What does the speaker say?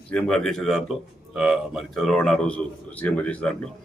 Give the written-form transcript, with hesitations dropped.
CM గారు చేసే దాంట్లో, మరి చంద్రబాబు నాయుడు రోజు సీఎం గారు చేసే దాంట్లో.